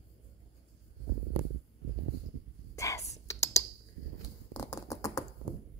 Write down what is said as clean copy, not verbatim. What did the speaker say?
Tess.